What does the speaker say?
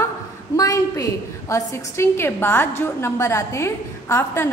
Mind पे। और 16 के बाद जो नंबर आते हैं आफ्टर।